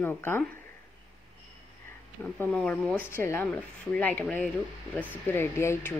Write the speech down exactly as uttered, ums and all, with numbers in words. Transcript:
നോക്കാം. അപ്പം നമ്മൾ ഓൾമോസ്റ്റ് അല്ല, നമ്മൾ ഫുള്ളായിട്ട് നമ്മളെ ഒരു റെസിപ്പി റെഡി ആയിട്ടുണ്ട്.